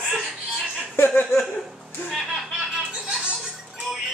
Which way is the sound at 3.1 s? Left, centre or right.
Centre.